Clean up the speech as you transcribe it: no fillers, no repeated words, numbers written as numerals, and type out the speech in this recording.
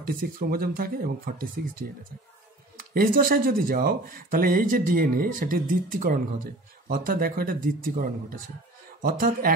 46 chromosome থাকে এবং 46 DNA থাকে। এস দশায় যদি যাও তাহলে এই যে ডিএনএ সেটি দ্বিতীয়করণ ঘটে, অর্থাৎ দেখো এটা দ্বিতীয়করণ ঘটেছে, অর্থাৎ।